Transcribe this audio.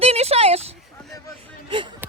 Ти мішаєш?